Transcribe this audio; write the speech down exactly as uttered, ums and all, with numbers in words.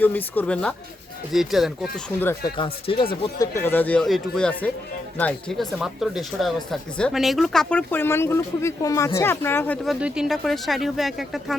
কেউ মিস করবেন না। যে এটা দেন কত সুন্দর একটা কাজ, ঠিক আছে? প্রত্যেকটা কাজ যে এইটুকুই আছে নাই, ঠিক আছে? মাত্র দেড়শো টাকা গজ থাকতেছে। মানে এগুলো কাপড়ের পরিমাণগুলো খুবই কম আছে, আপনারা হয়তো বা দুই তিনটা করে শাড়ি হবে এক একটা থান।